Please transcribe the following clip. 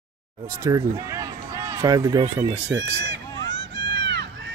It's 3rd and 5 to go from the 6.